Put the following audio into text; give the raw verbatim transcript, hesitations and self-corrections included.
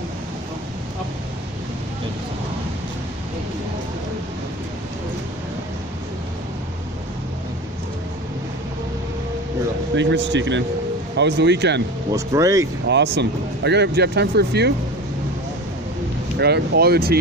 Thank you, Mister Tikkanen. How was the weekend? Was great. Awesome. I got. Do you have time for a few? I got all the team.